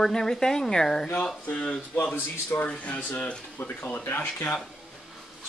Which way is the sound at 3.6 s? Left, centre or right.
Left.